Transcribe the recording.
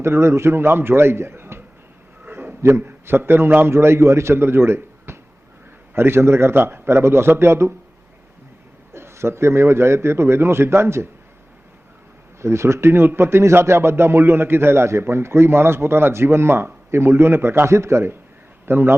જોડે ઋષિનું નામ જોડાઈ જાય. જેમ સત્યનું નામ જોડાઈ ગયું હરિશ્ચંદ્ર જોડે. હરિશ્ચંદ્ર કરતા પહેલા બધું અસત્ય હતું. સત્યમેવ જયતે તો વેદનો સિદ્ધાંત છે. તેથી સૃષ્ટિની ઉત્પત્તિની સાથે આ બધા મૂલ્યો નક્કી થયેલા છે. પણ કોઈ માણસ પોતાના જીવનમાં એ મૂલ્યોને પ્રકાશિત કરે, તેનું નામ.